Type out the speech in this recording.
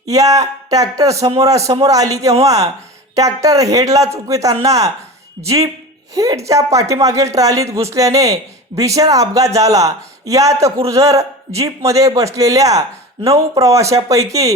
या ट्रॅक्टर समोरासमोर आली तेव्हा ट्रॅक्टर हेडला चुकविताना जीप हेडच्या पाठीमागील ट्रॉलीत घुसल्याने भीषण अपघात झाला. यात क्रुझर जीपमध्ये बसलेल्या 9 प्रवाशांपैकी.